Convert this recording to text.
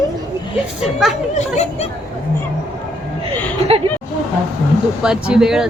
दुपारची वेळ.